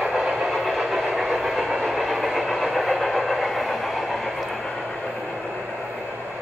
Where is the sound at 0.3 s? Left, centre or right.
Centre.